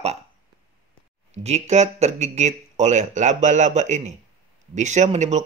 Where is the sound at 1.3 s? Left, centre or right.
Right.